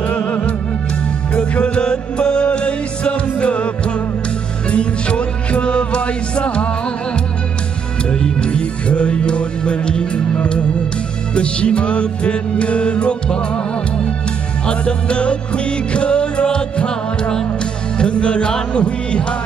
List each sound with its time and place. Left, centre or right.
0.0 s music: left
1.3 s music: left
8.1 s music: left
14.7 s music: left